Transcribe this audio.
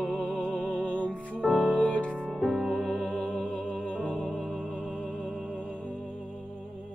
Comfort.